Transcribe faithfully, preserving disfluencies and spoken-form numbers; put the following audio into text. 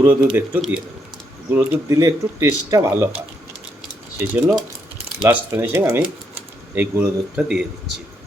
গুঁড়ো দুধ একটু দিয়ে দেবো। গুঁড়ো দুধ দিলে একটু টেস্টটা ভালো হয়, সেই জন্য লাস্ট ফিনিশিং আমি এই গুঁড়ো দুধটা দিয়ে দিচ্ছি।